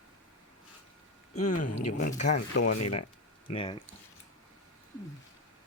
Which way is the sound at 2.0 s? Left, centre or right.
Left.